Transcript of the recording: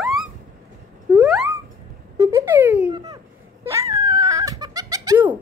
2.